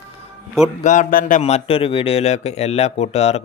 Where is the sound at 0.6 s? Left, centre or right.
Left.